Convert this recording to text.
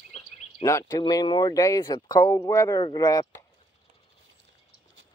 Not too many more days of cold weather left.